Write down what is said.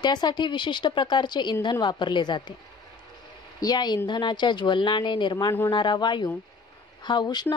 त्यासाठी विशिष्ट प्रकारचे इंधन वापरले जाते. या इंधनाच्या ज्वलनाने निर्माण होणारा वायू हा उष्ण.